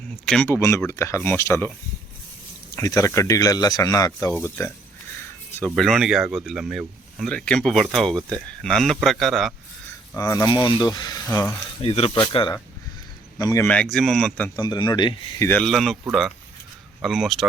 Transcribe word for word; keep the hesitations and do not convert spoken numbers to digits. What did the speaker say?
ಕೆಂಪು ಬಂದುಬಿಡುತ್ತೆ ಆಲ್ಮೋಸ್ಟ್ ಅಲ್ಲೂ. ಈ ಥರ ಕಡ್ಡಿಗಳೆಲ್ಲ ಸಣ್ಣ ಆಗ್ತಾ ಹೋಗುತ್ತೆ. ಸೊ ಬೆಳವಣಿಗೆ ಆಗೋದಿಲ್ಲ ಮೇವು, ಅಂದರೆ ಕೆಂಪು ಬರ್ತಾ ಹೋಗುತ್ತೆ. ನನ್ನ ಪ್ರಕಾರ, ಆ, ನಮ್ಮ ಒಂದು ಆ, ಇದ್ರ ಪ್ರಕಾರ ನಮಗೆ ಮ್ಯಾಕ್ಸಿಮಮ್ ಅಂತಂತಂದರೆ ನೋಡಿ, ಇದೆಲ್ಲನೂ ಕೂಡ ಆಲ್ಮೋಸ್ಟ್.